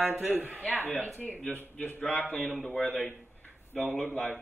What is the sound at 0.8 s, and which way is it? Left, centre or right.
A man's voice, left.